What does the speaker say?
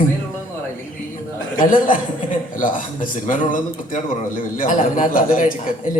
അല്ലല്ല. അല്ല, സിനിമയിലുള്ളതെന്ന് കൃത്യമായിട്ട് പറയണം, അല്ലേ? വലിയ അല്ല, അതിനകത്ത് അത് ചിക്കൻ. ഇല്ല.